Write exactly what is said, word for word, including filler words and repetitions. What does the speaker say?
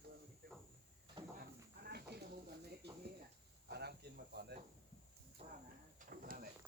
เอาน้ำกินมาก่อนได้ นั่นแหละ